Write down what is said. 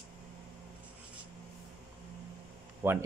1